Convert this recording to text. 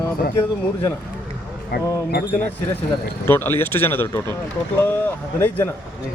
ಬದುಕಿರೋದು ಮೂರು ಜನ, ಮೂರು ಜನ ಸೀರಿಯಸ್ ಇದ್ದಾರೆ. ಟೋಟಲ್ ಅಲ್ಲಿ ಎಷ್ಟು ಜನ ಇದ್ದಾರೆ ಟೋಟಲ್? ಟೋಟಲ್ 15 ಜನ.